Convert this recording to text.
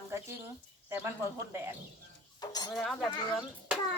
ก็จริง แต่มันบ่ทนแดด บ่ได้เอาแบบเหลือม